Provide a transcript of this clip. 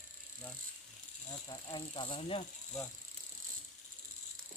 Vâng. Em cảm ơn nhá. Vâng.